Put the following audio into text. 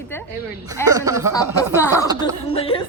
Awareness haftasındayız.